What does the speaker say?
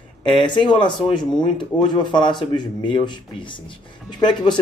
Sem enrolações muito, hoje eu vou falar sobre os meus piercings. Espero que você